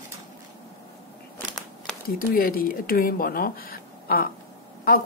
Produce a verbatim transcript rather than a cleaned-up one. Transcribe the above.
ဒီသူ့ရဲ့ဒီအတွင်းပေါ့နော်အာအောက်